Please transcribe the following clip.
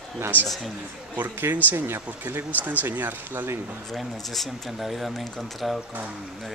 Nasa. Enseño. ¿Por qué enseña? ¿Por qué le gusta enseñar la lengua? Bueno, yo siempre en la vida me he encontrado con